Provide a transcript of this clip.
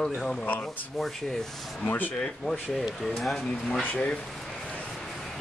Totally homo. More shave. More shave? More shave, dude. Yeah, it needs more shave.